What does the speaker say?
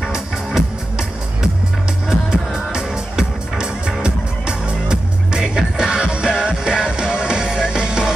Because I'm the devil.